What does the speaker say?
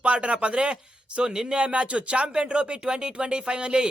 Part ಏನಪ್ಪ ಅಂದ್ರೆ, so ನಿನ್ನೆ match champion trophy 2025 ನಲ್ಲಿ.